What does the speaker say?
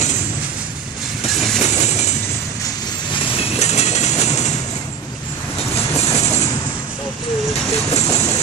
(no speech)